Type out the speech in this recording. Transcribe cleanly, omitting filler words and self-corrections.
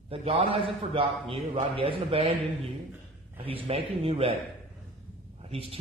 That God hasn't forgotten you, right? He hasn't abandoned you. He's making you ready. He's